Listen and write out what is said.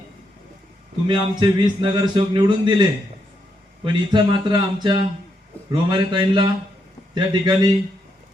तुम्ही आमचे 20 नगरसेवक निवडून दिले, पण इथं मात्र आमच्या रोमारे ताईंना त्या ठिकाणी.